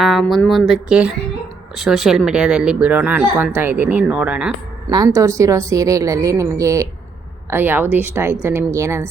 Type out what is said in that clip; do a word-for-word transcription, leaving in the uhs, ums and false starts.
ಮುಂದೆ ಮುಂದಕ್ಕೆ ಸೋಷಿಯಲ್ ಮೀಡ್ಯಾದಲ್ಲಿ ಬಿಡೋಣ ಅನ್ಕೊತಾ ಇದ್ದೀನಿ, ನೋಡೋಣ. ನಾನು ತೋರಿಸಿರೋ ಸೀರೆಗಳಲ್ಲಿ ನಿಮಗೆ ಯಾವುದು ಇಷ್ಟ ಆಯಿತು, ನಿಮ್ಗೆ ಏನು.